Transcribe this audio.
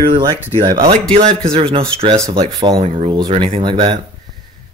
Really liked DLive. I liked DLive because there was no stress of like following rules or anything like that.